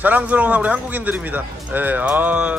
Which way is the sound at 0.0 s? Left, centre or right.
Centre.